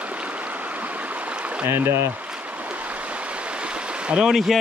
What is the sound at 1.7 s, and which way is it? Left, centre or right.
Speech, right.